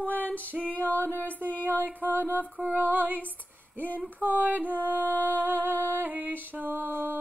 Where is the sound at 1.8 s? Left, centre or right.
Right.